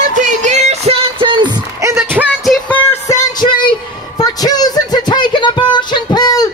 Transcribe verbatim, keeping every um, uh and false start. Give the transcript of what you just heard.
Year sentence in the twenty-first century for choosing to take an abortion pill.